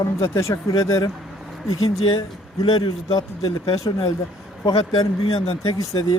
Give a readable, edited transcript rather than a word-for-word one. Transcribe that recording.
Hanımıza teşekkür ederim. İkinci güler yüzlü tatlı dilli personelde. Fakat benim bünyandan tek istediğim.